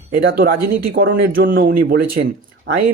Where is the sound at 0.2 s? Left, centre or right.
Right.